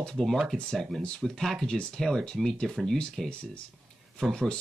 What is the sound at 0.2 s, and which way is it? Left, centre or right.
Speech, centre.